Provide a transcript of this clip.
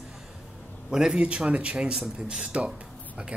Whenever you're trying to change something, stop, okay?